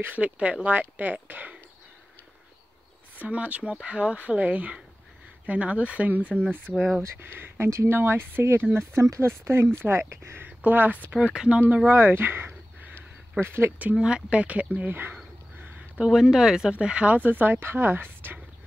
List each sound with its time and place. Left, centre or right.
0.1 s speech: right
3.2 s speech: right
6.7 s speech: centre
7.0 s speech: right
8.7 s speech: right
10.4 s speech: right
11.3 s speech: centre
11.9 s speech: right
14.0 s speech: centre
14.8 s speech: right
16.1 s speech: centre; by 18.4 s right